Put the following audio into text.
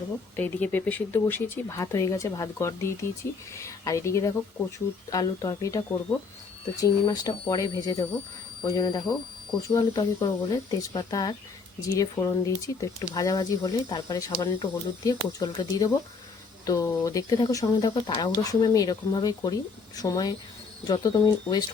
তো এদিকে পেঁপে সিদ্ধ বসিয়েছি, ভাত হয়ে গেছে, ভাত গড় দিয়ে দিয়েছি। আর এদিকে দেখো কচু আলু তরকারিটা করব, তো চিংড়ি মাছটা পরে ভেজে দেবো। ওই জন্য দেখো কচু আলু তরকারি করবো বলে তেজপাতা আর জিরে ফোড়ন দিয়েছি। তো একটু ভাজাভাজি হলে তারপরে সামান্য একটু হলুদ দিয়ে কচু আলুটা দিয়ে দেবো। তো দেখতে থাকো, সঙ্গে থাকো। তাড়াহুড়োর সময় আমি এরকমভাবেই করি, সময় যত তুমি ওয়েস্ট।